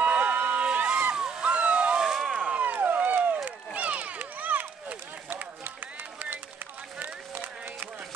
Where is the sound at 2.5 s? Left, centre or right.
Right.